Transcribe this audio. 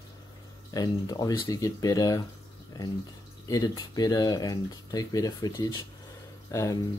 and obviously get better and edit better and take better footage.